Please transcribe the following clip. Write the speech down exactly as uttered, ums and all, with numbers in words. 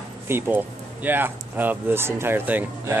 people. Yeah. Of this entire thing. Yeah.